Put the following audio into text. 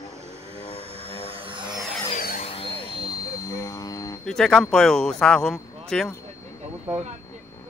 你这敢飞有3分钟？差不多。